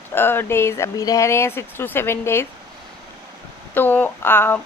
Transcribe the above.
Days अभी रह रहे हैं, 6 to 7 days. तो।